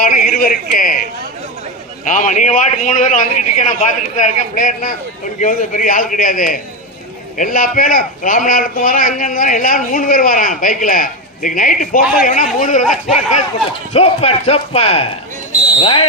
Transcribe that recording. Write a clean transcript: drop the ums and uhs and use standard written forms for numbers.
இருவருக்கு. ஆமா, நீங்க வாட்டு 3 பேரும் வந்துகிட்டு இருக்கேன், நான் பார்த்துக்கிட்டு தான் இருக்கேன். பிளேயர்னா இங்க வந்து பெரிய ஆள் கிடையாது. எல்லா பேரும் ராமநாதத்தும் வரான், அங்க இருந்து வரான், எல்லாரும் 3 பேர் வரான் பைக்கில். இன்னைக்கு நைட்டு போகும்போது எவனா 3 பேர் வந்தா பூரா கேஸ் போட்டு. Super super.